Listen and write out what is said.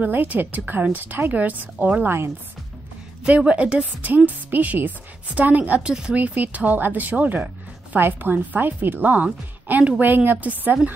Related to current tigers or lions. They were a distinct species, standing up to 3 feet tall at the shoulder, 5.5 feet long, and weighing up to 700.